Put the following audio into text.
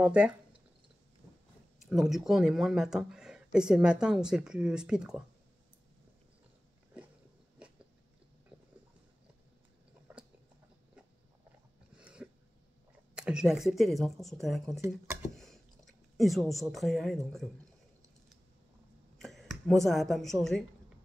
Alimentaire. Donc du coup, on est moins le matin. Et c'est le matin où c'est le plus speed, quoi. Je vais accepter, les enfants sont à la cantine. Ils sont au centre aéré, donc moi, ça va pas me changer.